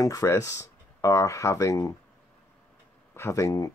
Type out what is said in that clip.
And Chris are having.